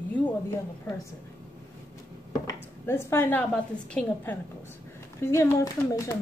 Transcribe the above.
You or the other person. Let's find out about this King of Pentacles. Please get more information.